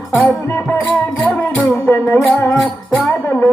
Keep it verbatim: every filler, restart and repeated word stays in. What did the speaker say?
అగ్ని పరీక్ష విధించనయా. సాగలు.